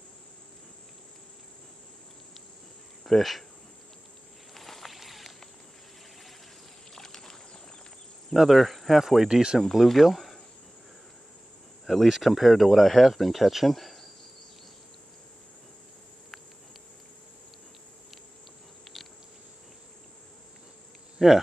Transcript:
Fish. Another halfway decent bluegill, at least compared to what I have been catching. Yeah,